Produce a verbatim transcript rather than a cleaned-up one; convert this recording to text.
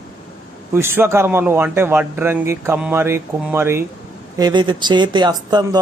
విశ్వకర్మలు అంటే వడ్రంగి, కమ్మరి, కుమ్మరి ఏదైతే చేతి హస్తం.